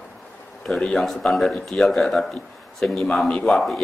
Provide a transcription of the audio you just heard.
Dari yang standar ideal kayak tadi, sing ngimami iku apike.